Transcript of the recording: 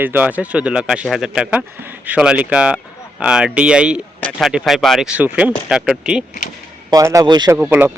দেওয়া আছে 14,80,000 টাকা। সোনালিকা DI 35 RX supreme ট্রাক্টরটি পয়লা বৈশাখ উপলক্ষে।